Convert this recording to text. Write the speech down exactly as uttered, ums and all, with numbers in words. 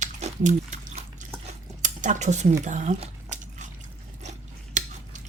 음, 딱 좋습니다.